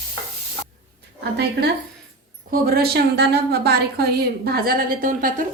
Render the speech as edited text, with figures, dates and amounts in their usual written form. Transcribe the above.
आता इकडं खोबरं शेंगदाणं बारीक हे भाजायला आले तोंड पातूर.